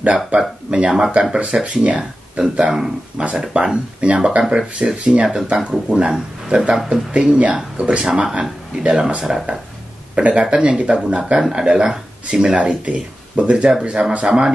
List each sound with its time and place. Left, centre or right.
0.4 s speech: centre
8.0 s speech: centre